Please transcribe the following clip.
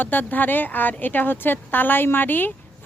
পদ্মার ধারে। আর এটা হচ্ছে তালাইমারি।